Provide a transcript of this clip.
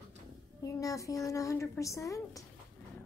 You're not feeling 100%?